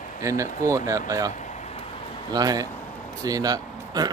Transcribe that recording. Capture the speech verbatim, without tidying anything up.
Ennen kuudelta ja lähden siinä.